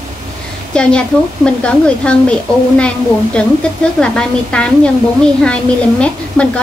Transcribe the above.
Chào nhà thuốc, mình có người thân bị u nang buồng trứng kích thước là 38 x 42 mm. Mình có.